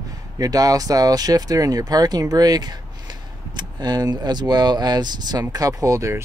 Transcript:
Your dial style shifter and your parking brake, and as well as some cup holders.